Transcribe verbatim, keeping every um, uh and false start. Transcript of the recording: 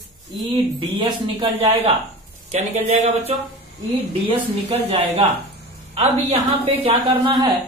E D S निकल जाएगा। क्या निकल जाएगा बच्चों? E D S निकल जाएगा। अब यहां पे क्या करना है?